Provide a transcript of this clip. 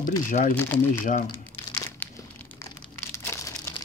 Abrir já e vou comer já.